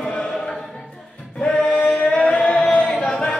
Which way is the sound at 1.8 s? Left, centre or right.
Left.